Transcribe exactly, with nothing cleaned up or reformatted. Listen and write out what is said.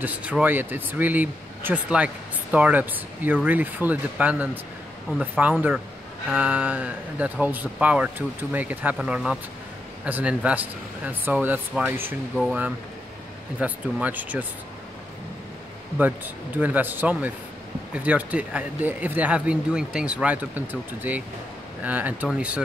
Destroy it. It's really just like startups. You're really fully dependent on the founder uh, that holds the power to, to make it happen or not as an investor. And so that's why you shouldn't go um, invest too much, just but do invest some if if they are if they have been doing things right up until today. Uh, and Tony.